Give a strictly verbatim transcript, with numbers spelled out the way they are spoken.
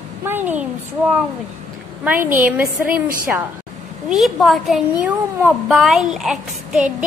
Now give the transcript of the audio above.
My name is Rowan. My name is Rimsha. We bought a new mobile yesterday.